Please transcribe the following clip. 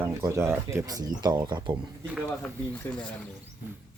ช่างก็จะเก็บสีต่อครับผม ที่เราว่าทำบินขึ้นอะไรนี้